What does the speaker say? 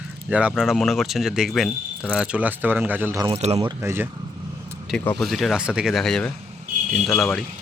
যারা আপনারা মনে করছেন যে দেখবেন, তারা চলে আসতে পারেন গাজল ধর্মতলা মোড়। এই যে ঠিক অপোজিটের রাস্তা থেকে দেখা যাবে তিনতলা বাড়ি।